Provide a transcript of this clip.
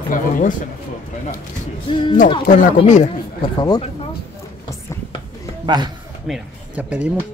Por favor. No, con la comida, por favor. Va, mira. Ya pedimos.